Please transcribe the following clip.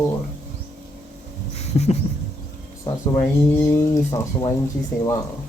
सासूबाईंची सेवा.